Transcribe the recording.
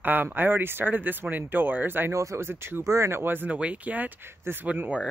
I already started this one indoors. I know if it was a tuber and it wasn't awake yet, this wouldn't work.